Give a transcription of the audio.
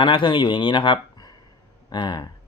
หน้าเครื่องอยู่อย่างนี้นะครับ